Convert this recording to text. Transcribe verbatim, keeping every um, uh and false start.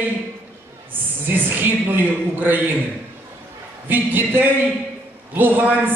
Зі східної України, від дітей Луганська.